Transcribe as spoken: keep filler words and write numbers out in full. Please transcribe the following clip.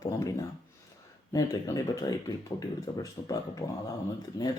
போகிறோம் அப்படின்னா, நேற்றைக்கு நடைபெற்ற ஐபிஎல் போட்டி குறித்த அப்டேட்ஸ் பார்க்க போகிறோம். அதாவது வந்து நேற்று.